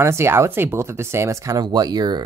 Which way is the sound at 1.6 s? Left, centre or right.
Right.